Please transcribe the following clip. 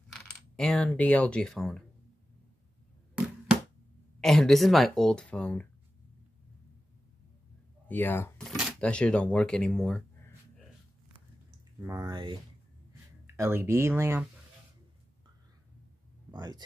And the LG phone. And this is my old phone. Yeah, that shit don't work anymore. My LED lamp. My